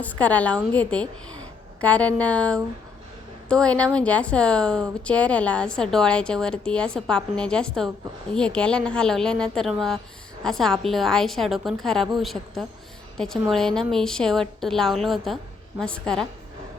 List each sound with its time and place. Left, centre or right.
0.0 s a woman's voice: centre